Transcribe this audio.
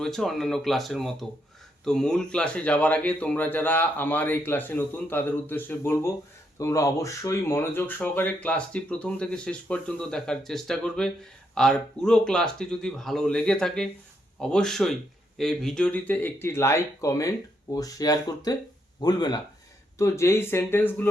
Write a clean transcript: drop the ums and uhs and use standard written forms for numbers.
রয়েছে অন্যান্য ক্লাসের মতো। তো মূল ক্লাসে যাওয়ার আগে তোমরা যারা আমার এই ক্লাসে নতুন, তাদের উদ্দেশ্যে বলবো, তোমরা অবশ্যই মনোযোগ সহকারে ক্লাসটি প্রথম থেকে শেষ পর্যন্ত দেখার চেষ্টা করবে। আর পুরো ক্লাসটি যদি ভালো লেগে থাকে, অবশ্যই এই ভিডিওটিতে একটি লাইক, কমেন্ট ও শেয়ার করতে ভুলবে না। তো যেই সেন্টেন্সগুলো